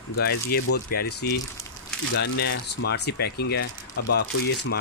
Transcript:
Guys ये बहुत प्यारी सी गन है, स्मार्ट सी पैकिंग है। अब आपको ये स्मार्ट।